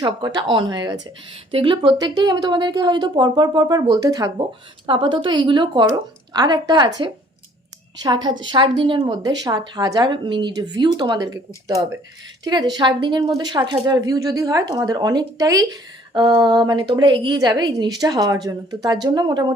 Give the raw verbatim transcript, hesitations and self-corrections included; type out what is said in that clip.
সবকটা অন হয়ে গেছে। তো এগুলো প্রত্যেকটাই আমি তোমাদেরকে হয়তো পরপর পরপর বলতে থাকবো, তো আপাতত এইগুলো করো। আর একটা আছে, ষাট হাজার ষাট দিনের মধ্যে ষাট হাজার মিনিট ভিউ তোমাদেরকে করতে হবে, ঠিক আছে? ষাট দিনের মধ্যে ষাট হাজার ভিউ যদি হয়, তোমাদের অনেকটাই মানে তোমরা এগিয়ে যাবে এই জিনিসটা হওয়ার জন্য। তো তার জন্য মোটামুটি।